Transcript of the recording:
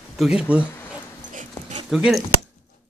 Go get it, Blue. Go get it.